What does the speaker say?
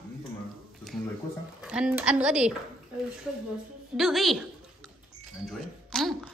Pas mal. Ça se mange avec quoi, ça? Ăn ăn nữa đi. Je sais pas, de la sauce. Du riz. Un du riz? Ừ.